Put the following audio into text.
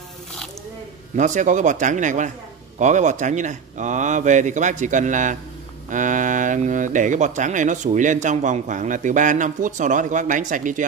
Nó sẽ có cái bọt trắng như này các bác này. Có cái bọt trắng như này. Đó, về thì các bác chỉ cần là để cái bọt trắng này nó sủi lên trong vòng khoảng là từ 3 đến 5 phút, sau đó thì các bác đánh sạch đi cho em.